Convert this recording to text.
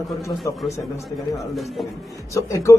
కోరికలు వస్తే ఒకరోజు సండే వస్తే కానీ, హాలిడే వస్తే కానీ. సో ఎక్కువ.